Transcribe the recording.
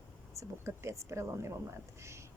Це був капець переломний момент.